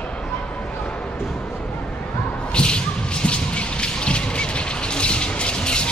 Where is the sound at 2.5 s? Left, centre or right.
Centre.